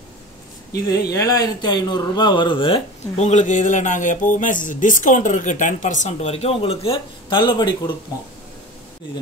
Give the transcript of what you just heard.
இது 7500 ரூபாய் வருது உங்களுக்கு. இதில் நாங்கள் எப்பவுமே டிஸ்கவுண்ட் இருக்குது, 10% வரைக்கும் உங்களுக்கு தள்ளுபடி கொடுப்போம். இது.